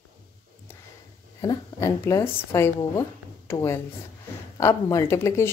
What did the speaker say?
है ना, and plus 5 over 12। अब मल्टीप्लिकेशन।